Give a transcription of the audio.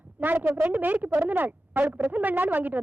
நாளைக்கு என் ஃப்ரெண்டு மேரிக்கு பிறந்த நாள், அவளுக்கு பிரசன்ட் பண்ணலான்னு வாங்கிட்டு.